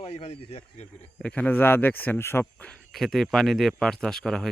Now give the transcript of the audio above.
এখানে যা দেখছেন সব খেতে পানি দিয়ে পাট চাষ করা হয়েছে।